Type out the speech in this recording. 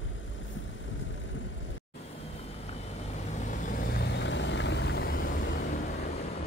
(no speech)